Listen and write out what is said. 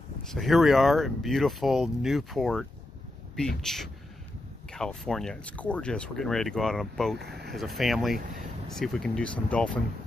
So here we are in beautiful Newport Beach, California. It's gorgeous. We're getting ready to go out on a boat as a family, see if we can do some dolphin